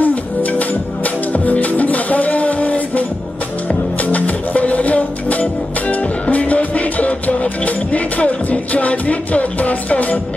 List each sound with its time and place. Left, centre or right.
0.0 s music: left